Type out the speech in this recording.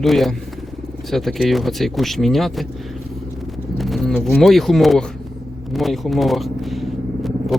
Я все-таки його, цей кущ, міняти. В моїх умовах.